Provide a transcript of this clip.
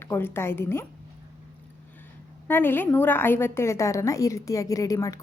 ಇಟ್ಕೊಳ್ತಾ ಇದ್ದೀನಿ. ನಾನಿಲ್ಲಿ 157 ದಾರನ ಈ ರೀತಿಯಾಗಿ ರೆಡಿ.